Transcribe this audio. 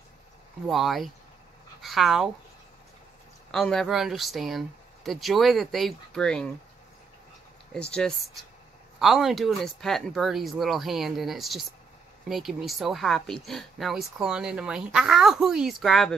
Why? How? I'll never understand. The joy that they bring is just, all I'm doing is petting Birdie's little hand, and it's just making me so happy. Now he's clawing into my hand. Ow! He's grabbing.